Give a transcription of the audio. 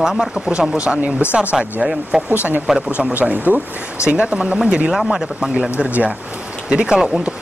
Melamar ke perusahaan-perusahaan yang besar saja, yang fokus hanya kepada perusahaan-perusahaan itu, sehingga teman-teman jadi lama dapat panggilan kerja. Jadi kalau untuk